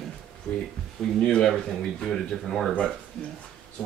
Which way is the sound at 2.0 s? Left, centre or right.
Centre.